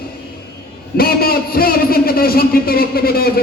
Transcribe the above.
মোহাম্মদ সোহাব হোসেনকে তার সংক্ষিপ্ত বক্তব্য দেওয়ার জন্য।